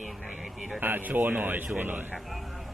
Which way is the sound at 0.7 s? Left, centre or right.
Right.